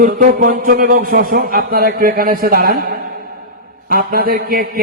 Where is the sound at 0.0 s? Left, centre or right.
Right.